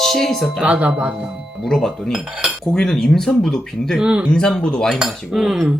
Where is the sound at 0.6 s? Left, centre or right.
Right.